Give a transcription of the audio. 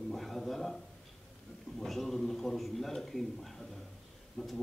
المحاضرة مجرد الخروج منها كاين محاضرة.